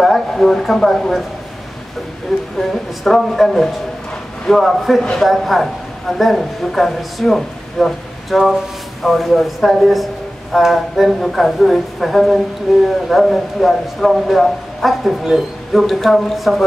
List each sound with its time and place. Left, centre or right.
0.0 s a man's voice: centre
2.3 s a man's voice: centre